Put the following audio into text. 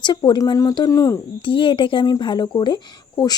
হচ্ছে পরিমাণ মতো নুন দিয়ে এটাকে আমি ভালো করে কষিয়ে।